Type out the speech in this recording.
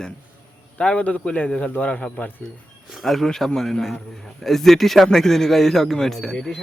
তার মধ্যে তো কইলে যে খালি ধরা সাপ মারছি। আর কোনো সাপ মারেন নাই? আর কোনো সাপ। জেটি সাপ নাকি জানি কয়, এই সাপ কি মারছে? যেটি।